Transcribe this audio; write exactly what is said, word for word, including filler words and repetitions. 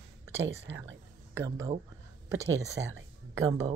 Potato salad, gumbo, potato salad, gumbo.